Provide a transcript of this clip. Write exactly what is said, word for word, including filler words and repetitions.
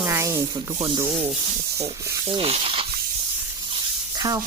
ไงคุณทุกคนดู โอ้โห ข้าว